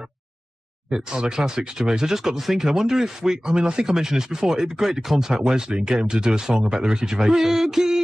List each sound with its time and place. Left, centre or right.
0.8 s speech: centre